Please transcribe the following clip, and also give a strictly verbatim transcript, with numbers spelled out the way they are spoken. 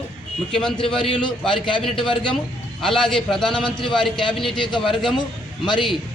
ముఖ్యమంత్రి వర్యులు వారి కేబినెట్ వర్గము, అలాగే ప్రధానమంత్రి వారి కేబినెట్ యొక్క వర్గము మరి.